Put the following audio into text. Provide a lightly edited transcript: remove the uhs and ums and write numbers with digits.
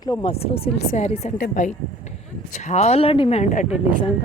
మస్రూ silk saris అంటే బయట చాలా డిమాండ్ అండి నిజంగా.